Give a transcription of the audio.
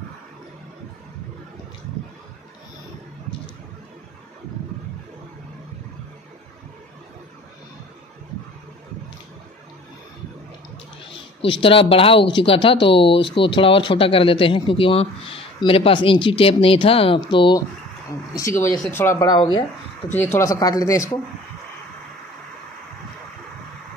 कुछ तरह बड़ा हो चुका था तो इसको थोड़ा और छोटा कर लेते हैं, क्योंकि वहाँ मेरे पास इंची टेप नहीं था तो इसी की वजह से थोड़ा बड़ा हो गया। तो चलिए थोड़ा सा काट लेते हैं इसको।